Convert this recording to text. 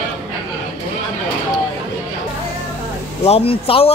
臨走。